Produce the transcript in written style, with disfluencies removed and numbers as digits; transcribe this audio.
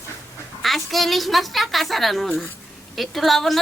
আজকে ইলিশ মাছটা কাঁচা রান্নবো না, একটু লবণ।